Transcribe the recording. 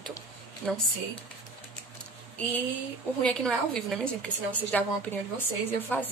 Não sei. E o ruim é que não é ao vivo, né, minha gente? Porque senão vocês davam a opinião de vocês e eu fazia.